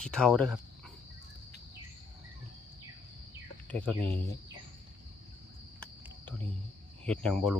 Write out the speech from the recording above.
ขี้เถ้าเด้อครับ แต่ตัวนี้เห็ดหยังบ่รู้